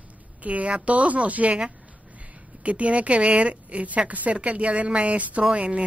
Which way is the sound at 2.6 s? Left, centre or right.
Right.